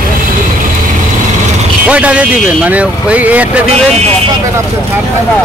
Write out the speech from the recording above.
কয়টা দিয়ে দিবেন? মানে ওই একটা দিবেন?